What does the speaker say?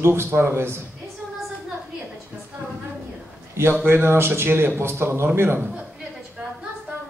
Duh stvara veze. Если у нас одна клеточка стала нормированной, I ako jedna naša ćelija postala normirana, вот клеточка одна стала